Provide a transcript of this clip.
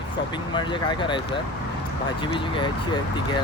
Shopping म्हणजे काय करायचं आहे, भाजी बिजी घ्यायची आहे, ती घ्यायला.